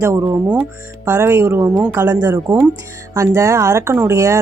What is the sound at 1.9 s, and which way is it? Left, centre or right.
Speech, right.